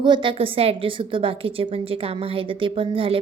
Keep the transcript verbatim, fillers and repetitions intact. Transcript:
बघू आता कसं ॲडजस्ट होतं. बाकीचे पण जे कामं आहेत ते पण झाले.